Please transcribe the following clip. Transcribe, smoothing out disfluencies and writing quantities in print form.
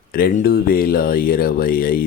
2025.